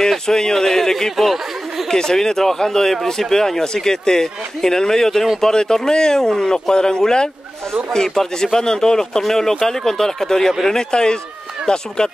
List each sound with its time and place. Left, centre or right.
0.0 s speech: centre
1.1 s speech: centre
1.9 s a man's voice: centre